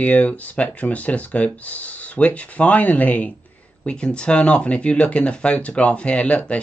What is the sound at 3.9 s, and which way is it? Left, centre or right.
Speech, centre.